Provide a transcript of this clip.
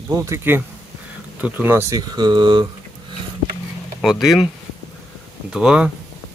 Болтики. Тут у нас їх один, два.